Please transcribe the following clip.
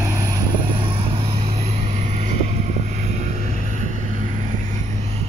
(no speech)